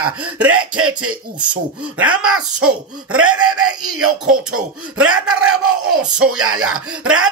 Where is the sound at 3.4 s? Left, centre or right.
Right.